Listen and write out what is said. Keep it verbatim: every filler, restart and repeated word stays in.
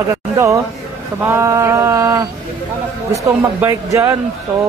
Ganda oh. Sa mga gustong magbike dyan. So,